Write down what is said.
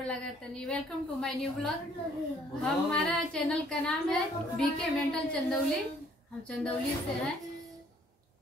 लगातनी। Welcome to my new blog. हमारा channel का नाम है बीके मेंटल चंदौली। हम चंदौली से हैं।